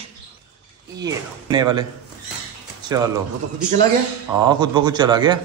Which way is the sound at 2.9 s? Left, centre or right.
Centre.